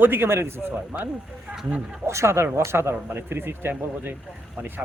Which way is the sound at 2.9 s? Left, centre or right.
Right.